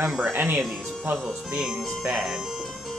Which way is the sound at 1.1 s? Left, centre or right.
Right.